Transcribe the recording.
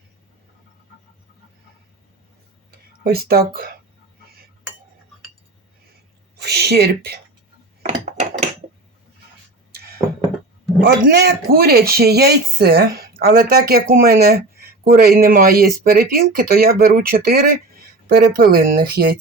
Ось так. Вщерпь. Одне куряче яйце, але так як у мене курей немає, є перепілки, то я беру 4 перепелинних яйця.